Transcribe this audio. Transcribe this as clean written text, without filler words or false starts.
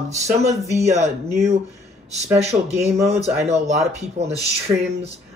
Some of the new special game modes, I know a lot of people in the streams.